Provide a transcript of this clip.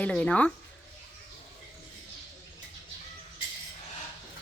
เลยเนาะ